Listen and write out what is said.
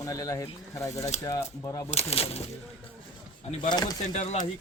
आलेला आहेत रायगडाच्या बराबर सेंटरमध्ये आणि बराबर सेंटरला ही.